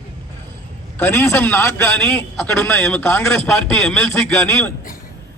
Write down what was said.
కనీసం నాకు కానీ అక్కడున్న కాంగ్రెస్ పార్టీ ఎమ్మెల్సీకి కానీ.